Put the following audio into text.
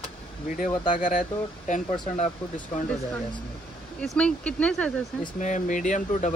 Video बता कर आए तो 10% आपको डिस्काउंट हो जाएगा इसमें। इसमें कितने साइजेस हैं? इसमें medium to double.